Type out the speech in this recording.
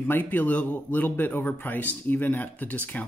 It might be a little bit overpriced even at the discount.